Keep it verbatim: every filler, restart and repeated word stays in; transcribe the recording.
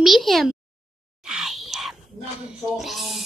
Meet him. I am.